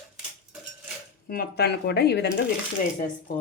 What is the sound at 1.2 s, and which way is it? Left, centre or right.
Speech, left.